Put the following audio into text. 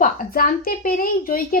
জানতে পেরেই জয়ীকে।